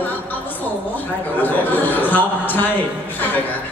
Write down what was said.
อาวุโส ครับใช่ เชิญฮะ